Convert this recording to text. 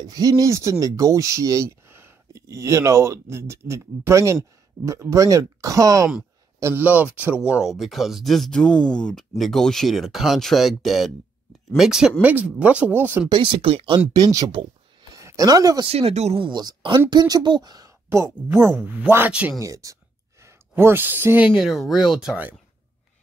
He needs to negotiate, you know, bringing calm and love to the world, because this dude negotiated a contract that makes Russell Wilson basically unbenchable. And I never seen a dude who was unbenchable, but we're watching it. We're seeing it in real time.